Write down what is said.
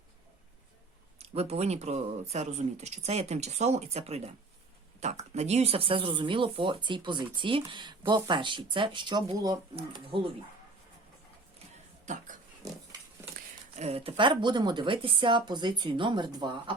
Ви повинні про це розуміти, що це є тимчасово і це пройде. Так, надіюся, все зрозуміло по цій позиції. По першій, це що було в голові. Так. Тепер будемо дивитися позицію номер 2. А